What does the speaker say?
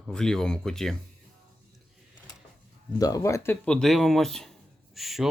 В лівому куті. Давайте подивимось, що.